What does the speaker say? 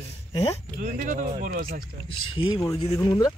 হ্যাঁ সেই বড়, যে দেখুন বন্ধুরা।